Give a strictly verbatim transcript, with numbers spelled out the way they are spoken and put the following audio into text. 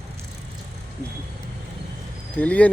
తెలియని.